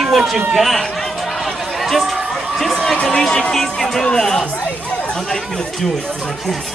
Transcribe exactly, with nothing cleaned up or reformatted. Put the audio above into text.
What you got. Just, just like Alicia Keys can do the. I'm not even gonna do it because I can't.